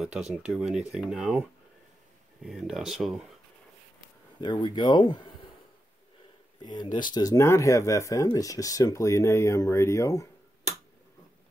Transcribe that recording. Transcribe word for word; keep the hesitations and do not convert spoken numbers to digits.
It doesn't do anything now. And uh, so there we go. And this does not have F M, it's just simply an A M radio.